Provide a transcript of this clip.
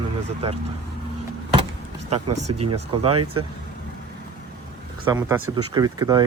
Не затерто. Ось так у нас сидіння складається. Так само та сідушка відкидає.